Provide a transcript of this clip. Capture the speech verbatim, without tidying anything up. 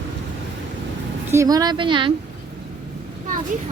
ขี่เมื่อไรเป็นหยัง ที่